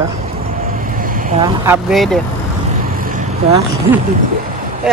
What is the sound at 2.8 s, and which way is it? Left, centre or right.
Vehicle, right.